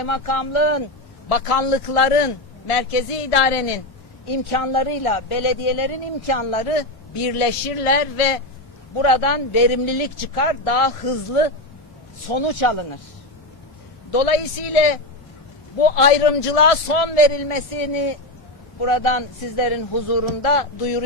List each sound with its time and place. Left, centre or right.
0.0 s speech: left
9.0 s speech: left
12.3 s a man's voice: left
14.1 s speech: left
15.8 s a man's voice: left